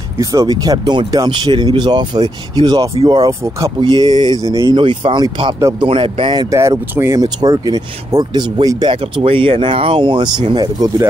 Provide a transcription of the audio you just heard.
You feel me? Kept doing dumb shit, and he was off of URL for a couple years, and then, you know, he finally popped up doing that band battle between him and Twork, and worked his way back up to where he at now. I don't want to see him have to go through that.